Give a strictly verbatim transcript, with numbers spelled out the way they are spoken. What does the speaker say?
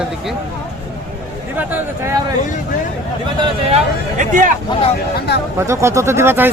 দিকে। কত কততে দিবা চাই?